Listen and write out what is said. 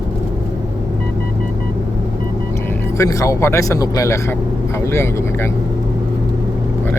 ขึ้นเขาพอได้สนุกเลยแหละครับ เอาเรื่องอยู่เหมือนกัน พอได้